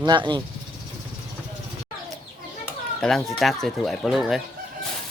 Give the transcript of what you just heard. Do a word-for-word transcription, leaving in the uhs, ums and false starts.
นะนี่ กำลังสิตักใส่ถ้วยปะลูกเอ้ย